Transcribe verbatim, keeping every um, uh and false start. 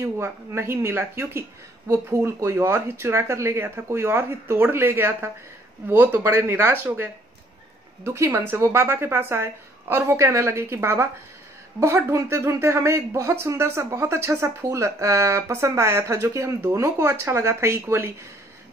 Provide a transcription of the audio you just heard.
हुआ, नहीं मिला, क्योंकि वो फूल कोई और ही चुरा कर ले गया था, कोई और ही तोड़ ले गया था। वो तो बड़े निराश हो गए, दुखी मन से वो बाबा के पास आए और वो कहने लगे कि बाबा, बहुत ढूंढते ढूंढते हमें एक बहुत सुंदर सा, बहुत अच्छा सा फूल पसंद आया था, जो कि हम दोनों को अच्छा लगा था इक्वली।